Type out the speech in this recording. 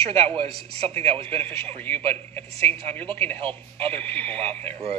Sure that was something that was beneficial for you, but at the same time, you're looking to help other people out there.